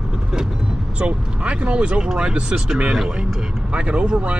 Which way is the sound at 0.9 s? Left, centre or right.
Right.